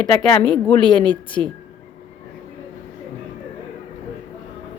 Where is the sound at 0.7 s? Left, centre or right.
Centre.